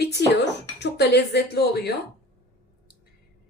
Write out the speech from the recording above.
Bitiyor. Çok da lezzetli oluyor.